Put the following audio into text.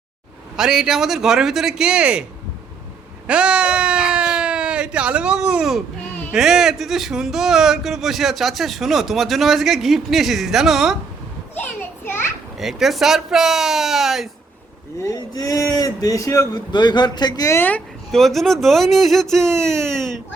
আরে এটা আমাদের ঘরের ভিতরে কে? হ্যাঁ, এটা আলো বাবু। হ্যাঁ, তুই তো সুন্দর করে বসে আছো। আচ্ছা শোনো, তোমার জন্য আজকে গিফট নিয়ে এসেছি জানো? একটা সারপ্রাইজ। এই যে দেশীয় দই ঘর থেকে তোর জন্য দই নিয়ে এসেছি।